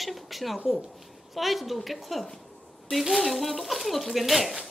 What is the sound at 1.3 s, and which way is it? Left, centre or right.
Speech, centre.